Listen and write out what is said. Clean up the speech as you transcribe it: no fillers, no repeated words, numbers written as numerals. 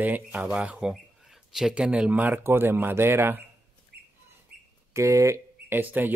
De abajo. Chequen el marco de madera que este.